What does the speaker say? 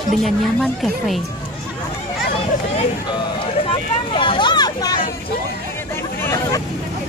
Dengan nyaman cafe.